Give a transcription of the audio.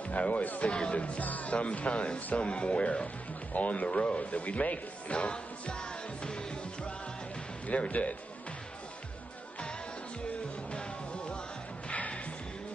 I always figured that sometime, somewhere on the road that we'd make it, you know? We never did.